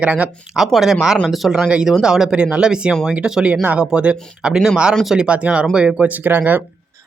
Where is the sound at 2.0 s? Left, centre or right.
Centre.